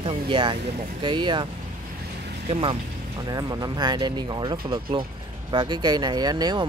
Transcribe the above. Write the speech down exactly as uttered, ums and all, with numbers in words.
Thân dài và một cái cái mầm. Còn này là mầm năm hai đang đi ngọn rất là lực luôn. Và cái cây này nếu mà